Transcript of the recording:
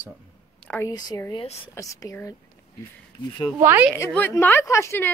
Something. Are you serious? A spirit? You feel Why? But my question